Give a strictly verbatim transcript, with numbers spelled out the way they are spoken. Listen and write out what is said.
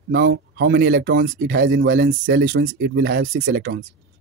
Now how many electrons it has in valence shell, students? It will have six electrons.